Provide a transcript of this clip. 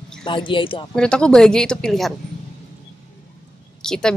Bahagia itu apa? Menurut aku bahagia itu pilihan. Kita.